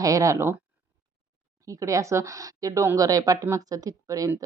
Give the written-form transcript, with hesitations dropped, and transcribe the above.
बाहेर आलो. इकडे असं ते डोंगर आहे पाठीमागचं तिथपर्यंत.